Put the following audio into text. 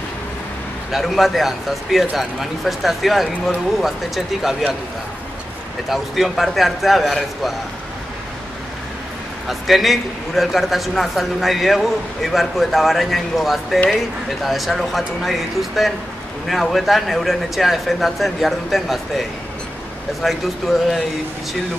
Larunbatean 7etan manifestazioa egingo dugu gaztetxetik abiatuta, eta guztion parte hartzea beharrezkoa da. Azkenik, gure elkartasuna azaldu nahi diegu Eibarko eta Barañaingo gazteei eta desalojatu nahi dituzten une hauetan euren etxea defendatzen diharduten gazteei. Ez gaituzue isilduko.